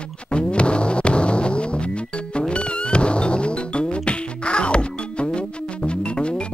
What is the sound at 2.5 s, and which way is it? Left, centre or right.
Music, left.